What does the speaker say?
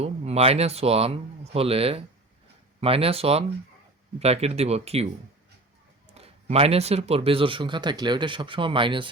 -1 হলে -1 ব্র্যাকেট দিব কিউ। মাইনাসের পর বেজোড় সংখ্যা থাকলে ওইটা সবসময় মাইনাস।